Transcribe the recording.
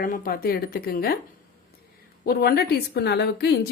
பழமாக பார்த்து எடுத்துக்குங்க. ஒரு 1.5 டீஸ்பூன் அளவுக்கு இஞ்சி.